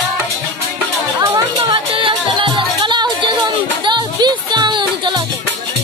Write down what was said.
अब हम तो बच्चे जब चला कला जब हम 10-20 साल नहीं चलाते।